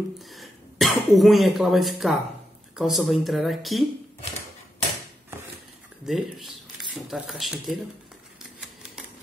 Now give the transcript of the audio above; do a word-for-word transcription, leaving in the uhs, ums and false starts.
O ruim é que ela vai ficar, a calça vai entrar aqui. Cadê? Vou montar a caixa inteira.